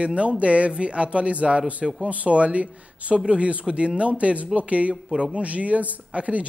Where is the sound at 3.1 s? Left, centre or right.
Right.